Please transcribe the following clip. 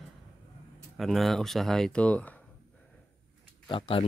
Karena usaha itu takkan.